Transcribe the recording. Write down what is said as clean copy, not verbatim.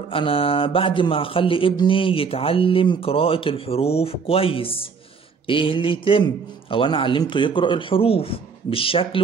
أنا بعد ما اخلي ابني يتعلم قراءة الحروف كويس، إيه اللي يتم؟ أو أنا علمته يقرأ الحروف بالشكل.